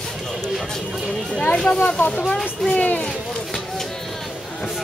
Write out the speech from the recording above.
দেখ বাবা, কত বড় স্নেক।